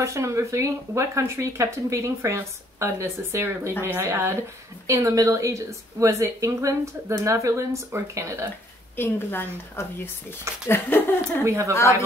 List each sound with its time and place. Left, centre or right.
0.0 s speech: right
8.9 s a woman's voice: left
11.4 s speech: right